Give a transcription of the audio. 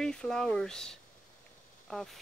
Three flowers of